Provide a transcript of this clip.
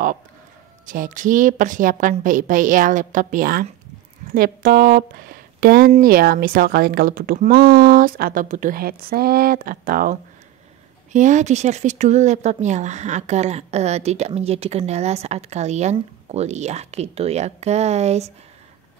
Jadi persiapkan baik-baik ya laptop ya. Laptop, dan ya misal kalian kalau butuh mouse atau butuh headset atau ya diservis dulu laptopnya lah agar tidak menjadi kendala saat kalian kuliah gitu ya guys.